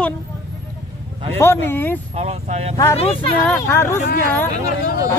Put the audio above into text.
Vonis harusnya.